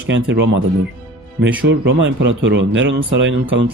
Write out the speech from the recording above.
Başkenti Roma'dadır. Meşhur Roma İmparatoru Nero'nun sarayının kalıntıları.